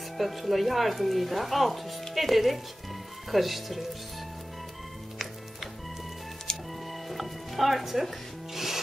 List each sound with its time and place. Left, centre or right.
0.2 s speech: centre
6.5 s music: centre
6.9 s music: centre